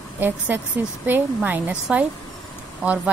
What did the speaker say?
X axis पे -5 और।